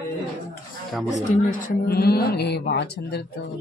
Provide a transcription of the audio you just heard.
Comedy. Skin ಎಷ್ಟು ಚಂದ. ಏ, ಭಾಳ ಚಂದ ಇರ್ತದ.